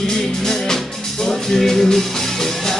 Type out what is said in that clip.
For you.